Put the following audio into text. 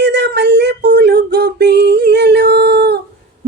మల్లె పూలు గొబ్బియ్యలో.